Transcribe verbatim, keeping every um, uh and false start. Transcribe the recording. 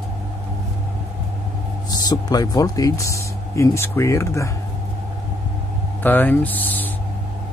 Supply voltage in squared times.